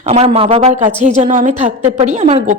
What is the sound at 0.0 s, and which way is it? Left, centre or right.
A woman's voice, centre.